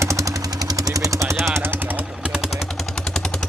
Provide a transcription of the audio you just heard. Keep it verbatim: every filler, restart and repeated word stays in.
นี่เป็นป่าหญ้านะครับเดี๋ยวผมเดินไป